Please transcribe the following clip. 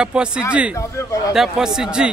Posse G, the Posse G.